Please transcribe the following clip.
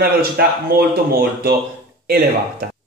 Una velocità molto molto elevata.